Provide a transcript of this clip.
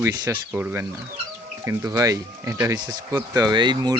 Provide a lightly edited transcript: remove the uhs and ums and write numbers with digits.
বিশ্বাস করবেন না, কিন্তু ভাই এটা বিশ্বাস করতে হবে। এই।